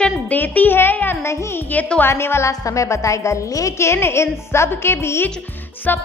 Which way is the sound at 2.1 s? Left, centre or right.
Left.